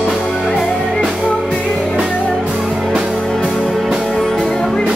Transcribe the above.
Ready for Venus. Still we.